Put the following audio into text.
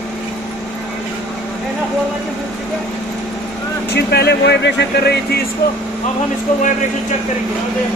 Machine पहले vibration कर रही थी इसको, अब हम इसको वाइब्रेशन चेक करेंगे।